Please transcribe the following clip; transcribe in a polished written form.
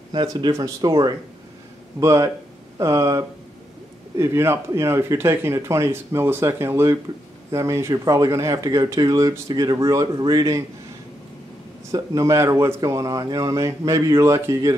That's a different story. But if you're not, you know, if you're taking a 20 millisecond loop, that means you're probably going to have to go two loops to get a real reading, so no matter what's going on. You know what I mean? Maybe you're lucky you get a